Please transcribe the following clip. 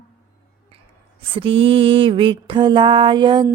Shri विठ्ठलाय.